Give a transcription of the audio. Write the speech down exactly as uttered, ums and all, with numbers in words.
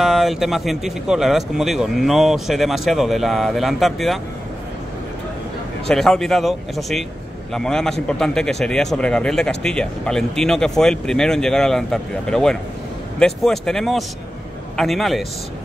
El tema científico, la verdad es, como digo, no sé demasiado de la, de la Antártida. Se les ha olvidado, eso sí, la moneda más importante, que sería sobre Gabriel de Castilla, el palentino que fue el primero en llegar a la Antártida. Pero bueno, después tenemos animales.